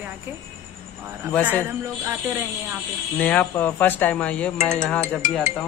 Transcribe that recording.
आके, और अब वैसे शायद हम लोग आते रहेंगे यहाँ पे। नेहा first time I है, मैं यहाँ जब भी आता हूँ।